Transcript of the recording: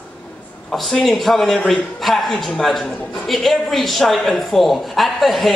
I've seen him come in every package imaginable, in every shape and form, at the